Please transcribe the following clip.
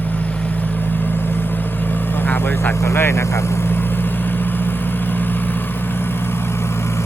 ต้องหาบริษัทเขาเลยนะครับ